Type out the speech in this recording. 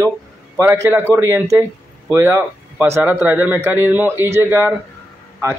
Para que la corriente pueda pasar a través del mecanismo y llegar aquí.